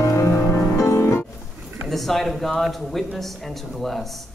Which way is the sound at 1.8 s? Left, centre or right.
Centre.